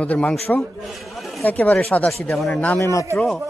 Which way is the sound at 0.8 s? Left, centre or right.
Centre.